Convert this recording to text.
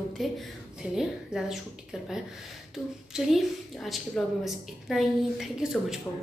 थे, इसलिए ज़्यादा शूट नहीं कर पाया। तो चलिए आज के ब्लॉग में बस इतना ही। Thank you so much for.